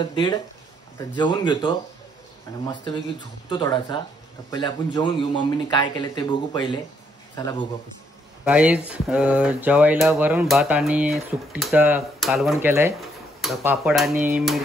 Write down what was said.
1:30. आता जेवून घेतो आणि मस्तपैकी झोपतो थोडासा. तर पहिले आपण जेवून घेऊ, मम्मीने काय केलं ते बघू पहिले. चला बघू आपण. काहीच जेवायला वरण भात आणि सुकटीचा कालवण केलाय, तर पापड आणि मिरची.